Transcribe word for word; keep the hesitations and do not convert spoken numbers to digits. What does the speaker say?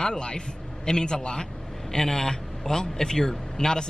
life. It means a lot. And, uh, well, if you're not a